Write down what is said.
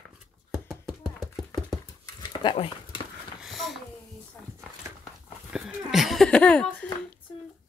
That way. Oh, yeah, sorry. Pass me some.